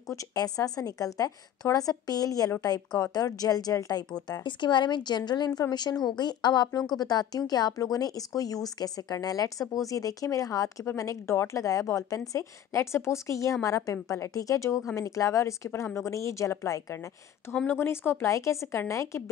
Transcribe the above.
कुछ ऐसा सा निकलता है, थोड़ा सा pale yellow type का होता है और jail jail type होता है। इसके बारे में जनरल इन्फॉर्मेशन हो गई। अब आप लोगों को बताती हूँ कि आप लोगों ने इसको यूज़ कैसे करना है। Let suppose ये देखिए मेरे हाथ के ऊपर मैंने एक डॉट लगाया बॉल पेन से। Let suppose कि ये हमारा पिंपल है, ठीक है, जो हमें निकला हुआ है और इसके ऊपर हम लोगों ने ये जेल अप्लाई करना है। तो हम लोगों ने इसको अप्लाई कैसे करना है कि